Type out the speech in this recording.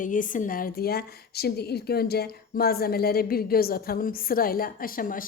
Yesinler diye. Şimdi ilk önce malzemelere bir göz atalım. Sırayla aşama aşama.